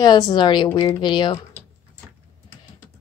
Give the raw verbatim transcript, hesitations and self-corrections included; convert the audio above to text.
Yeah, this is already a weird video.